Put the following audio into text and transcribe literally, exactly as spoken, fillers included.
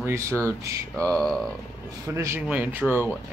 Research, uh, finishing my intro.